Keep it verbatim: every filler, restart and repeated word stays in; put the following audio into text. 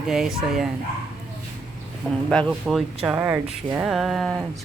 Guys, so yan. Bago ko i-charge, yan.